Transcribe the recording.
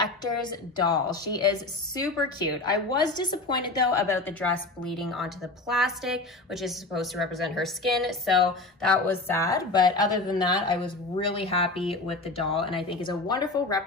Ector's doll. She is super cute. I was disappointed though about the dress bleeding onto the plastic, which is supposed to represent her skin, so that was sad. But other than that, I was really happy with the doll, and I think is a wonderful